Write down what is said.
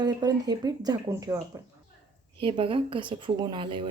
पर्यंत हे पीठ झाकून ठेवू आपण. हे बघा कसं फुगून आलंय.